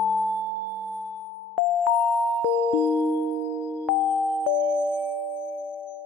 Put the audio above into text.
(no speech)